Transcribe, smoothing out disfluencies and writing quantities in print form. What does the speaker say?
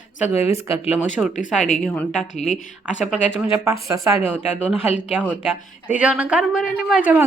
सगळं विस्कटलं. मग शेवटी साडी घेऊन टाकली. अशा प्रकारच्या म्हणजे 5-6 साड्या होत्या, 2 हलक्या होत्या. त्याच्यावरनं कारभाऱ्याने माझ्या.